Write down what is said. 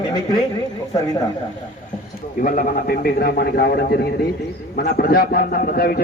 Mimicry ఒకసారి విందాం. ఇవాళ మన పెంబి గ్రామానికి రావడం జరిగింది. మన ప్రజాపాలన ప్రజా.